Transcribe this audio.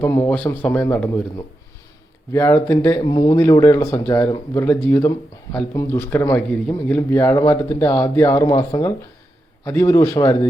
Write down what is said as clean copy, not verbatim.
മോശം സമയം നടന്നു വരുന്നു. വ്യാഴത്തിന്റെ മൂന്നിലൂടെയുള്ള സഞ്ചാരം ഇവരുടെ ജീവിതം അല്പം ദുഷ്കരമാക്കിയിരിക്കും. എങ്കിലും വ്യാഴമാറ്റത്തിന്റെ ആദ്യ 6 മാസങ്ങൾ അതീവ രൂക്ഷമായിരുന്നു.